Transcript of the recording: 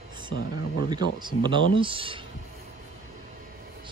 So what have we got? Some bananas.